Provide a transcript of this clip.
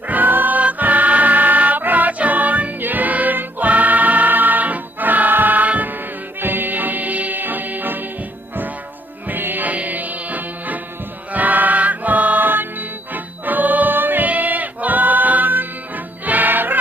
โรคาพระชนยืนกว่า พันปี มิ่ง กมล ภูมิพล และ